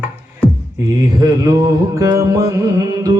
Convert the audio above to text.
ఇహలోకమందు.